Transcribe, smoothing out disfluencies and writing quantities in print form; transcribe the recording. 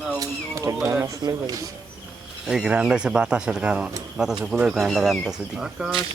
এই গ্রানটা হচ্ছে বাতাসের কারণ, বাতাসের ফুলের গ্রানটা রান্তাছে। আকাশ।